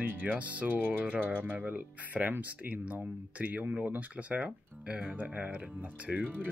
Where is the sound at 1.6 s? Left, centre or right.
Right.